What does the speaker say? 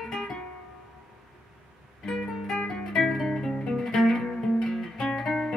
(no speech)